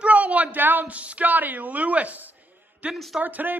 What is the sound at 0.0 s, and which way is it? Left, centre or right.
A woman's voice, right.